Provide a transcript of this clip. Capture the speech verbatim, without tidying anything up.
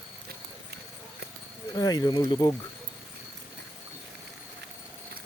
Ay, lumulubog.